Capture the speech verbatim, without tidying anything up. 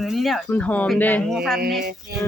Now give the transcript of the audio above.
นี่แล้ว มันหอมเด้ เป็นหนังงัวพันธุ์เด้